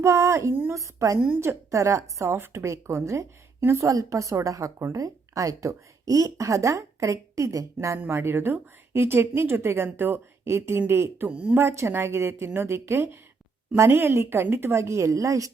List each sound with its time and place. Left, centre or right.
0.0 s speech: right
7.9 s speech: right
11.3 s speech: centre
11.5 s speech: right